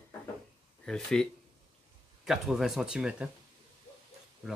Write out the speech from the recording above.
Elle fait 80 centimètres, hein.